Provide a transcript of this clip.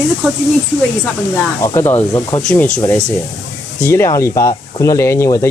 是靠居民区的有啥本事啊？哦，搿倒是，靠居民区勿来三。第一两个礼拜可能来个人会得。